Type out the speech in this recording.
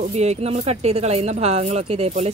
ഉപയോഗിക്കുന്ന നമ്മൾ കട്ട് ചെയ്ത് കളയുന്ന ഭാഗങ്ങളൊക്കെ ഇതേപോലെ.